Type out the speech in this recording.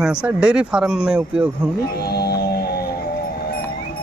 भैंस है, dairy farm में उपयोग होंगी।